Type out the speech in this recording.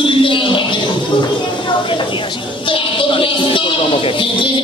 তো এত রাস্তা হেঁটে।